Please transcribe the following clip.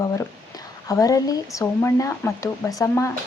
ಅವರಲ್ಲಿ ಸೋಮಣ್ಣ ಮತ್ತು ಬಸಮ್ಮ.